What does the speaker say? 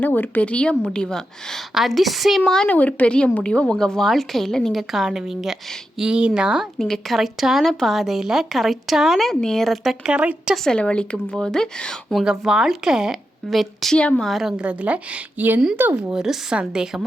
ஒரு பெரிய முடிவாக, அதிசயமான ஒரு பெரிய முடிவை உங்கள் வாழ்க்கையில் நீங்கள் காணுவீங்க. ஏன்னா நீங்கள் கரெக்டான பாதையில் கரெக்டான நேரத்தை கரெக்டாக செலவழிக்கும் போது உங்கள் வாழ்க்கை வெற்றியாக மாறுங்கிறதுல எந்த ஒரு சந்தேகமும்.